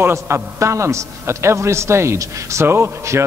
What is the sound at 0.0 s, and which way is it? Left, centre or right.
A man's voice, right.